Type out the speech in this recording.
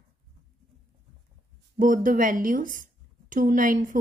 Both the values 294.